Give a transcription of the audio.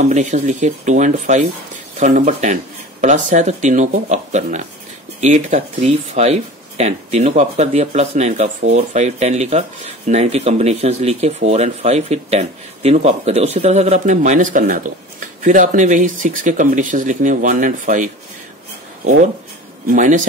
Combination लिखे 2 and 5, third number 10, plus है तो तीनों को अप करना है। 8 का 3 5 10, तीनों को अप कर दिया, प्लस 9 का 4 5 10 लिखा, 9 के कॉम्बिनेशन लिखे 4 एंड 5, फिर 10, तीनों को अप कर दिया। उसी तरह से अगर आपने माइनस करना है तो फिर आपने वही 6 के कॉम्बिनेशन लिखने हैं 1 एंड 5 और माइनस।